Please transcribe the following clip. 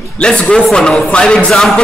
Let's go for number 5 example.